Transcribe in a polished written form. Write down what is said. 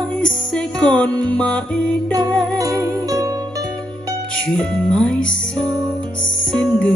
Sẽ còn mãi đây, chuyện mai sau xin gửi.